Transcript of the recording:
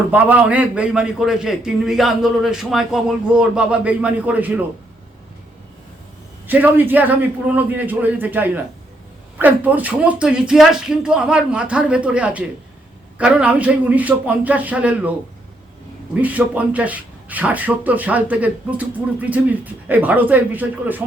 বাবা অনেক বেইমানি করেছে, 3 বিঘা আন্দোলনের সময় কমল গুহর বাবা বেইমানি করেছিল। সেসব ইতিহাস আমি পুরোনো দিনে চলে যেতে চাই না, কারণ তোর সমস্ত ইতিহাস কিন্তু আমার মাথার ভেতরে আছে। কারণ আমি সেই 1950 সালের লোক, 1950 60-70 সাল থেকে পুরো পৃথিবীর, এই ভারতের বিশেষ করে।